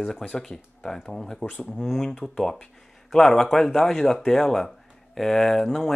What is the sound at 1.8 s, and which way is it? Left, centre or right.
Speech, centre.